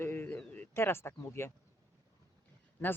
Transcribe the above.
Teraz tak mówię. Na